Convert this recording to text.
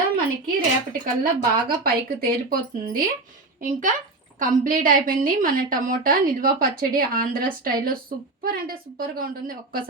మనకి రేపటికల్లా బాగా పైకి తేలిపోతుంది. ఇంకా కంప్లీట్ అయిపోయింది మన టమోటా నిల్వ పచ్చడి ఆంధ్ర స్టైల్లో. సూపర్ అంటే సూపర్గా ఉంటుంది. ఒక్కసారి.